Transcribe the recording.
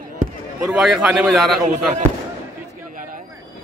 पुरवा के खाने में जा रहा कबूतर।